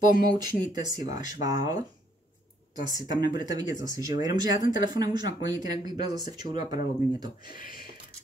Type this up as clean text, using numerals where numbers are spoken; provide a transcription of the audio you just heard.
Pomoučníte si váš vál. To asi tam nebudete vidět zase, že jo? Jenomže já ten telefon nemůžu naklonit, jinak bych byla zase v čoudu a padalo by mě to.